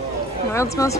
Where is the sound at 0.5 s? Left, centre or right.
Centre.